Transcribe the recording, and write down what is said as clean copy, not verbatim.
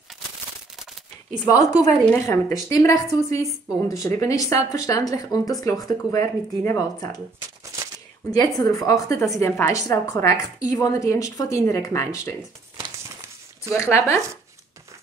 Ins Wahlkuvert kommen der Stimmrechtsausweis, der unterschrieben ist selbstverständlich, und das gelochte Kuvert mit deinen Wahlzetteln. Und jetzt noch darauf achten, dass in dem Fenster auch korrekt Einwohnerdienst von deiner Gemeinde steht. Zukleben.